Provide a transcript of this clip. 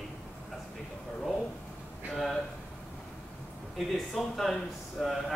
As big of a role. It is sometimes